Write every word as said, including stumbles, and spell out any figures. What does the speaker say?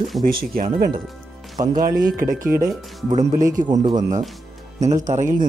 ഉപേക്ഷിക്കുകയാണ് വേണ്ടത്. പങ്കാളിയെ കിടക്കയുടെ വിളുമ്പിലേക്ക് കൊണ്ടുവന്ന് നിങ്ങൾ തറയിൽ നിന്ന്.